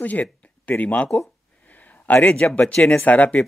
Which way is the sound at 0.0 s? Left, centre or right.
Left.